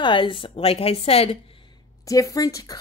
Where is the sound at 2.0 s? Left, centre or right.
Centre.